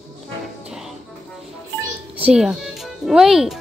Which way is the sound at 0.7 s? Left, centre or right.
Centre.